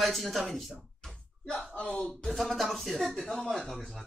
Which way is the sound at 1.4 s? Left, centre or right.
Left.